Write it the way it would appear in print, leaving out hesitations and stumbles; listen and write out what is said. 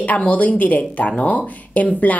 A modo indirecta, ¿no? En plan,